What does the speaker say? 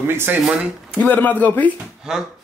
Me, same money. You let him out to go pee? Huh?